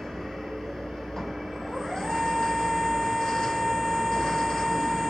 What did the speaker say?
(no speech)